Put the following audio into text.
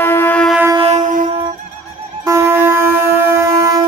(no speech)